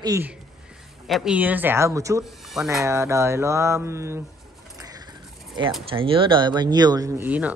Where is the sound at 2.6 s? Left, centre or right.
Centre.